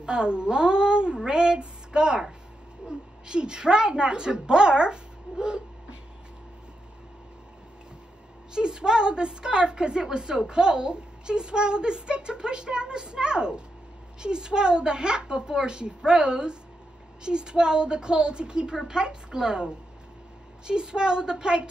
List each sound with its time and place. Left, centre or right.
0.0 s a woman's voice: right
8.5 s a woman's voice: right